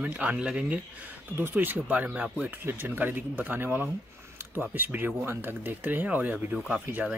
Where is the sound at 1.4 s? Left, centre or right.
Right.